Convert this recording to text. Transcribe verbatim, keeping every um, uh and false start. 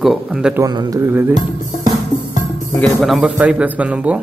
அந்த டோன் வந்துருக்குது. இங்கே இப்போ number five press பண்ணும்போது.